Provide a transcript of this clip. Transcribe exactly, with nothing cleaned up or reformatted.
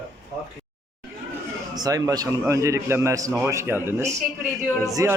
Sayın Başkanım, öncelikle Mersin'e hoş geldiniz. Teşekkür ediyorum. Ziyaret